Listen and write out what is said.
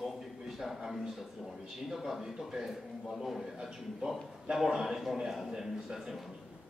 Di questa amministrazione. Il sindaco ha detto che è un valore aggiunto lavorare con le altre amministrazioni.